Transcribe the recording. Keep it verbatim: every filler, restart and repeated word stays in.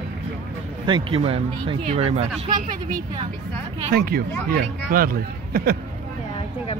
Thank you, ma'am. Thank you very much. Come for the refill. Okay. Thank you. Yeah, gladly. Yeah, I think I'm.